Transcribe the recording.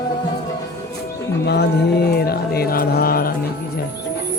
Radhe Radhe, Radha Rani की जय।